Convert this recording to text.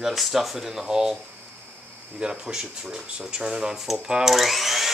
You got to stuff it in the hole. You got to push it through. So turn it on full power.